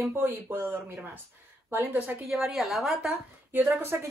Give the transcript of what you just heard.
Y puedo dormir más, ¿vale? Entonces aquí llevaría la bata y otra cosa que